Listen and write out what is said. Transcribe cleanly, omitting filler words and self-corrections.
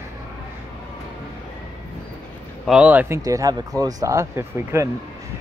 Well, I think they'd have it closed off if we couldn't.